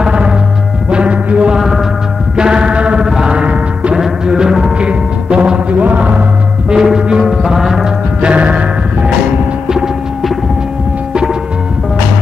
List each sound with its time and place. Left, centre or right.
0.0 s music: right
1.5 s music: centre
2.3 s music: right
3.1 s sheep: centre
3.9 s music: centre
4.7 s music: right
6.7 s music: centre
8.2 s music: right